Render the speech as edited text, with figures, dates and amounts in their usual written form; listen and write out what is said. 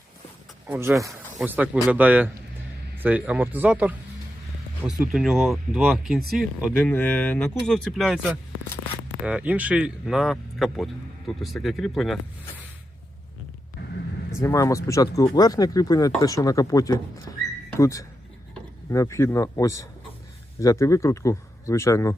Отже, ось так виглядає цей амортизатор. Ось тут у нього два кінці, один на кузов ціпляється, інший на капот. Тут ось таке кріплення. Знімаємо спочатку верхнє кріплення, те, що на капоті. Тут необхідно ось взяти викрутку, звичайно.